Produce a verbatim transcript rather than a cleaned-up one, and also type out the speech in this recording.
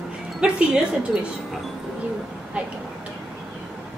But serious situation, you, I cannot.